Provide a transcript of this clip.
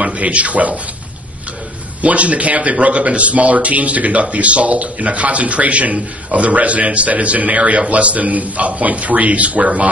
On page 12. Once in the camp, they broke up into smaller teams to conduct the assault in a concentration of the residents that is in an area of less than 0.3 square miles.